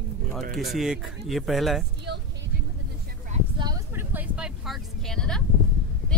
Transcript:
और किसी एक ये पहला है। Steel caging within the shipwreck. So that was put in place by Parks Canada. They